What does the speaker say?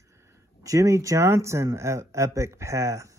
Jimmie Johnson Epic Path.